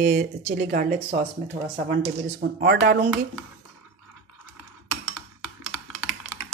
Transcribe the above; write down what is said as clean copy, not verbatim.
ये chilli garlic sauce में थोड़ा सा 1 टेबल स्पून और डालूंगी।